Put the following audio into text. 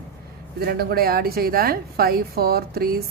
ഇത് രണ്ടും കൂടെ ആഡ് ചെയ്താൽ 5 4 3.